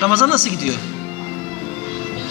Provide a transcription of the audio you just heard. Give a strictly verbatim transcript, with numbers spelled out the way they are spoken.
Ramazan nasıl gidiyor?